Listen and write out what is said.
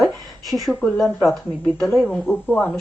শিশু কল্যাণ প্রাথমিক বিদ্যালয় এবং উপ।